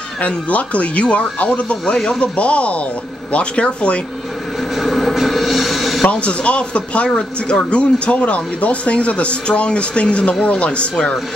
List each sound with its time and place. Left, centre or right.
0.2 s speech: left
4.7 s a sound: centre
5.1 s music: centre
6.0 s speech: left